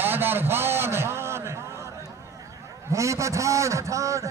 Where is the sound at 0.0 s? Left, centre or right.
Right.